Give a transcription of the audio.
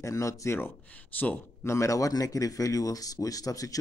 and not 0. So no matter what negative value we substitute,